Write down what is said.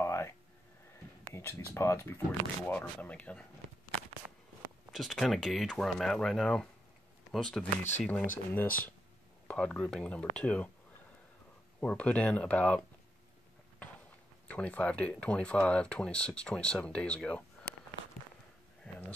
Each of these pods before you rewater them again. Just to kind of gauge where I'm at right now, most of the seedlings in this pod grouping number 2 were put in about 25, 26, 27 days ago. And this